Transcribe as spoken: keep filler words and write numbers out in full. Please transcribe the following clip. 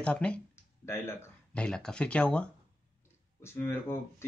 था आपने? ढाई लाख का। ढाई लाख का। फिर क्या हुआ? उसमें मेरे को।